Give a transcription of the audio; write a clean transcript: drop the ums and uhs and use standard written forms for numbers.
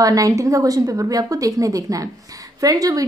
19 का question paper भी आपको देखना ही देखना है। फ्रेंड, जो